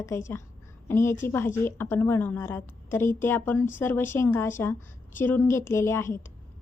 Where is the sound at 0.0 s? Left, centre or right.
Centre.